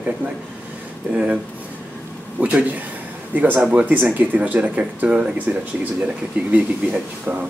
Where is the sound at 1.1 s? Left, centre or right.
Centre.